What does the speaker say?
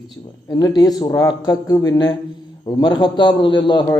എന്നിട്ട് ഈ സുറാഖക്ക് പിന്നെ ഉമർ ഖത്താബ് റളിയല്ലാഹു.